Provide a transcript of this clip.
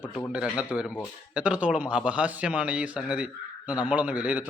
പ്പെട്ടുകൊണ്ട് രംഗത്ത് വരുമ്പോൾ എത്രത്തോളം അപഹാസ്യമാണ് ഈ സംഗതി എന്ന് നമ്മളൊന്ന് വിലയിരുത്തും.